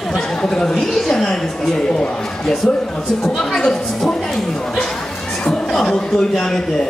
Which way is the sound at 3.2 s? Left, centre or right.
Centre.